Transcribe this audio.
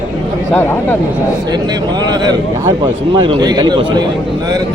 Sir ஆட்டாதீங்க sir. Chennai மாநகர் யார்ப்பா சும்மா இருங்க, கொஞ்சம் தள்ளி போக சொல்லுங்க. நகரத்தில்.